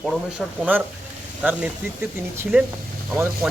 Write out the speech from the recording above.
পরমেশ্বর কোনার তার নেতৃত্বে তিনি ছিলেন। আমাদের।